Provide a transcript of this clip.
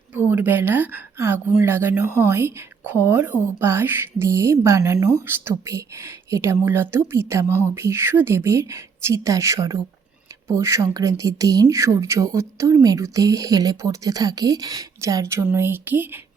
ভোরবেলা আগুন লাগানো হয় খড় ও বাঁশ দিয়ে বানানো স্তূপে। এটা মূলত পিতামহ ভীষ্মদেবের চিতাস্বরূপ। পৌষ সংক্রান্তির দিন সূর্য উত্তর মেরুতে হেলে পড়তে থাকে, যার জন্য একে